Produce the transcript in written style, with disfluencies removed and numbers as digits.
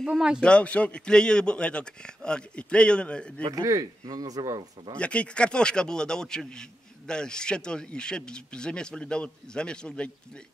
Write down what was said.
Бумаги. Да, все, клеили, это, клеили. Батлей назывался, да? Який картошка була, да, от, да, ще то, і ще замісили, да, от, замісили, да.